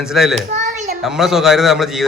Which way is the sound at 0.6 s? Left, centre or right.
Right.